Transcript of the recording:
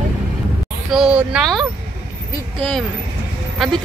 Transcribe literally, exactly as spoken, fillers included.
So now we came. अभी।